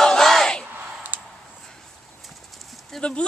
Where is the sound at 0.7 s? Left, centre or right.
Right.